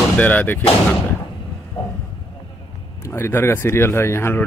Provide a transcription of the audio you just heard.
दे रहा है, देखिए वहाँ पे। और इधर का सीरियल है, यहाँ लोड।